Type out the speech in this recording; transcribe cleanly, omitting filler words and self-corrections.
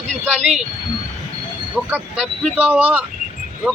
ఒక తప్పిదోవ.